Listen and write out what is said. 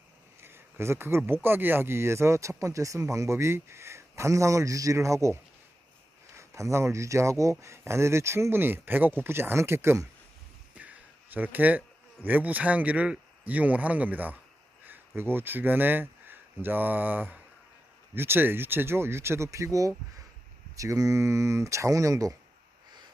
그래서 그걸 못 가게 하기 위해서 첫 번째 쓴 방법이 단상을 유지하고 얘네들이 충분히 배가 고프지 않게끔 저렇게 외부 사양기를 이용을 하는 겁니다. 그리고 주변에 이제 유채죠. 유채도 피고 지금 자운영도.